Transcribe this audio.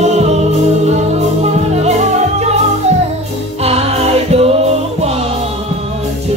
I don't want to.